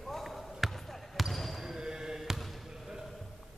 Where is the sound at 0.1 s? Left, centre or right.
Centre.